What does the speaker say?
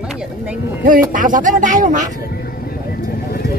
Rồi tạo sao tới bên đây mà.